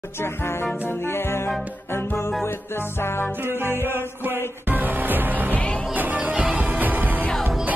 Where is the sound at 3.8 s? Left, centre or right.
Right.